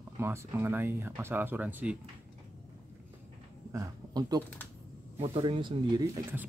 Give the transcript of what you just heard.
mengenai masalah asuransi. Nah, untuk motor ini sendiri.